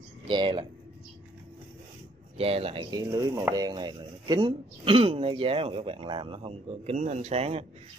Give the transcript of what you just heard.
Che lại cái lưới màu đen này là nó kín. Nếu giá mà các bạn làm nó không có kín ánh sáng á.